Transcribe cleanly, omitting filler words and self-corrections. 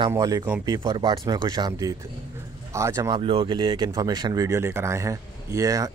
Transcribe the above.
अस्सलाम P4 parts में खुश आमदीद। आज हम आप लोगों के लिए एक इन्फॉर्मेशन वीडियो लेकर आए हैं। ये।